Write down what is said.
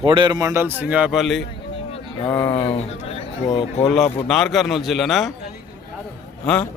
Koderu mandal, Singayapalli, Kollapur, Nagarkurnool జిల్లానా?